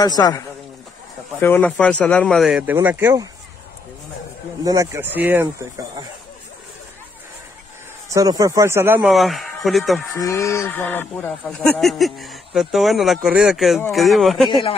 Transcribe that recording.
Fue una falsa alarma de una qué? De una creciente, cabrón. Solo fue falsa alarma, va, Julito. Sí, solo pura falsa alarma. Pero estuvo bueno la corrida que dimos.